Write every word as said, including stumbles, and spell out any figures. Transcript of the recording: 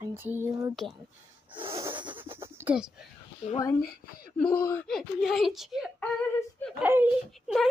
To you again. Just one more night as a night.